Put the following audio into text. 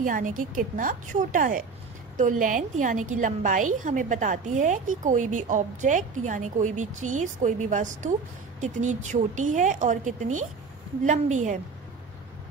यानी कि कितना छोटा है। तो लेंथ यानी कि लंबाई हमें बताती है कि कोई भी ऑब्जेक्ट यानी कोई भी चीज़, कोई भी वस्तु कितनी छोटी है और कितनी लंबी है।